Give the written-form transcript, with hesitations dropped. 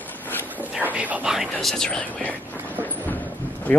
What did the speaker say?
There are people behind us. That's really weird. We